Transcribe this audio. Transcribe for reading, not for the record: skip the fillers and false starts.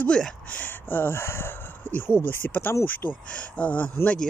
Их области, потому что Надежда.